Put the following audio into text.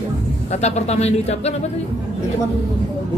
Kata pertama yang diucapkan apa tadi? Ya cuman.